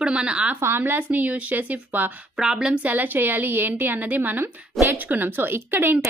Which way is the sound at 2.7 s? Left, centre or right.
Right.